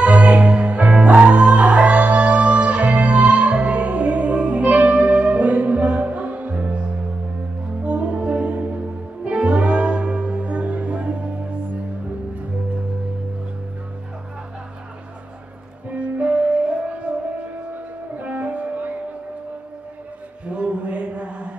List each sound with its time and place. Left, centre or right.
0.0 s music: right
16.0 s music: right
18.2 s music: right
20.4 s a sound: right